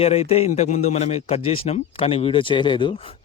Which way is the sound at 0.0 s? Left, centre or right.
Left.